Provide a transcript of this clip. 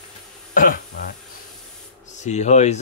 Đấy. Xì hơi.